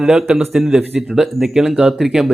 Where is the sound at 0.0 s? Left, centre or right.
Centre.